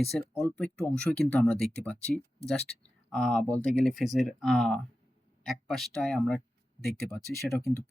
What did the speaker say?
ফেসের অল্প একটু অংশই কিন্তু আমরা দেখতে পাচ্ছি। জাস্ট বলতে গেলে ফেসের এক পাশটায় আমরা দেখতে পাচ্ছি, সেটাও কিন্তু।